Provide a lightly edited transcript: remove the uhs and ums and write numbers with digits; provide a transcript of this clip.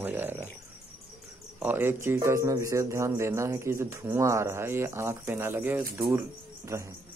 हो जाएगा। और एक चीज़ का इसमें विशेष ध्यान देना है कि जो धुआं आ रहा है ये आँख पे ना लगे, दूर रहें।